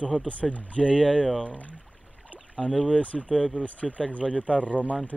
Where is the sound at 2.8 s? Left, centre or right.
Left.